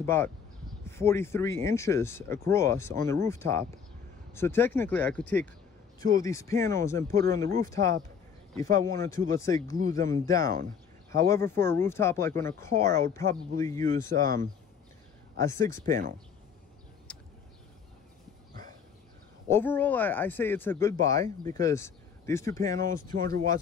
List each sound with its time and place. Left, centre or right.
0.0 s speech: centre
13.8 s speech: right
15.3 s speech: centre
15.8 s speech: centre
17.1 s a sound: centre
19.5 s speech: centre
23.1 s speech: right